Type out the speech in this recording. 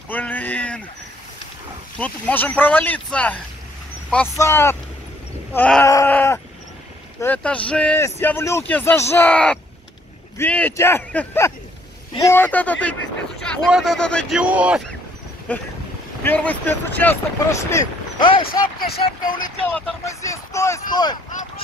Блин. Тут можем провалиться. Посад. А-а-а! Это жесть, я в люке зажат. Витя! Вот этот идиот! Первый спецучасток прошли. Ай, шапка, шапка улетела, тормози, стой, стой!